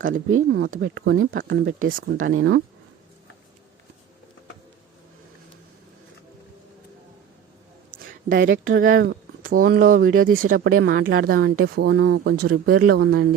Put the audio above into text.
కలిపి మూత పెట్టుకొని పక్కన పెట్టేసుకుంటా నేను. డైరెక్టర్గా ఫోన్లో వీడియో తీసేటప్పుడే మాట్లాడదామంటే ఫోను కొంచెం రిపేర్లో ఉందండి.